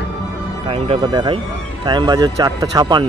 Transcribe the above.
টাইমটা একবার দেখাই, টাইম বাজে হচ্ছে 8:56।